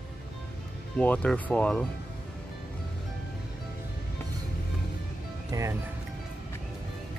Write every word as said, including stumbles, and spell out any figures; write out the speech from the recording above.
Waterfall. Ayan.